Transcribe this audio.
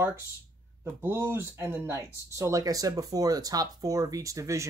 Sharks, the Blues, and the Knights. So like I said before, the top four of each division.